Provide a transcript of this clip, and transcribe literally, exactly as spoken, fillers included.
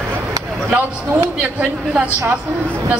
Glaubst du, wir könnten das schaffen?